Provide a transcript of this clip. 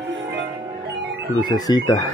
Lucecita.